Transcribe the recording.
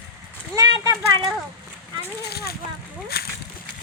না, এটা বড় হোক, আমি খাবো আপু।